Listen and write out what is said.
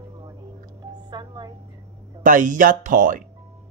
第一台。